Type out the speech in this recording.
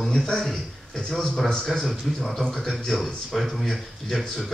Планетарии, хотелось бы рассказывать людям о том, как это делается. Поэтому я лекцию,